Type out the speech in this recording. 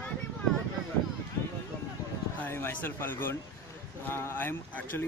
Hi, myself Phalgun. I am actually